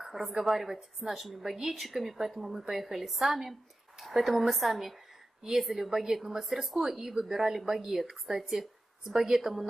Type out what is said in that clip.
Разговаривать с нашими багетчиками, поэтому мы поехали сами. Поэтому мы сами ездили в багетную мастерскую и выбирали багет. Кстати, с багетом у